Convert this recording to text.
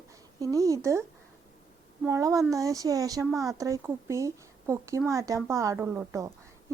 ഇനി ഇത് മുള വന്നതിന് ശേഷം മാത്രമേ ഈ കുപ്പി പൊക്കി മാറ്റാൻ പാടുള്ളൂ കേട്ടോ.